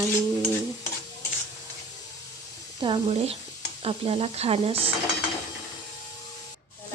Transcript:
आणि त्यामुळे आपल्याला खाण्यास.